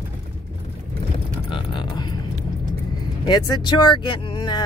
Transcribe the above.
It's a chore getting